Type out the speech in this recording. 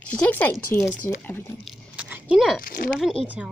She takes like 2 years to do everything. You know, you haven't eaten.